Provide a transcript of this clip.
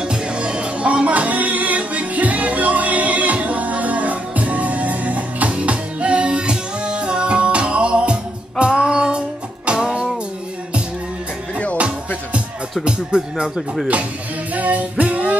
On my ears became your ears. Oh, oh. Okay, video or pictures? I took a few pictures, now I'm taking video.